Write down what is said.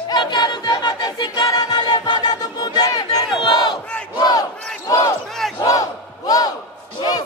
Eu quero ver matar esse cara na levada do boom bap, vem no uou, uou, uou, uou, uou.